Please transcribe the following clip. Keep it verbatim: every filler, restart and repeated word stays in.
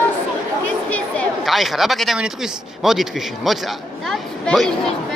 გაიხარა, აბა კიდე ვინ იტყვის? მოდი თქვი შენ, მოდი.